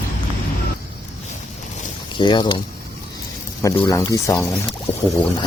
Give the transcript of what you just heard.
โอเคครับผม มาดูหลังที่สองกันครับ โอ้โห